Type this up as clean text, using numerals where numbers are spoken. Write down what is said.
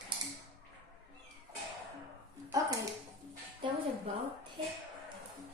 Okay, there was a boat here.